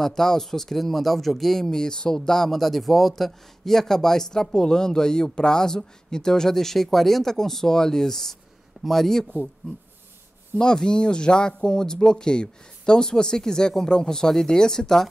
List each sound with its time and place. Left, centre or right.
0.0 s speech: centre
10.6 s speech: left